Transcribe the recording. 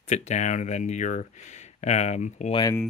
fit down, and then your lens.